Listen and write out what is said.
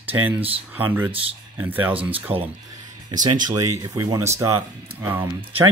Tens, hundreds, and thousands column. Essentially, if we want to start changing